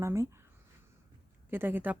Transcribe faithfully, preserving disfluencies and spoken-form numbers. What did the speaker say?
আমি কিতা কিতা।